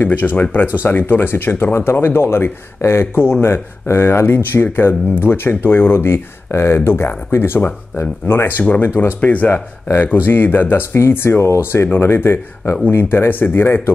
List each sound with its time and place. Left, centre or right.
0.0 s speech: left
0.8 s speech: left
9.2 s speech: left
11.6 s speech: left